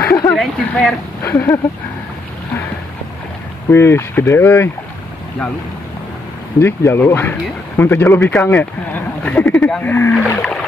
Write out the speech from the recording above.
Kirain ciper. Wih, gede euy. Jalu. Anjing, jalu. Mun teu jalu bikang ya. Bikang.